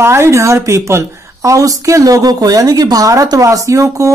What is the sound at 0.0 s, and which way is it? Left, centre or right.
Speech, right.